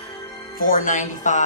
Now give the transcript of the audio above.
$4.95.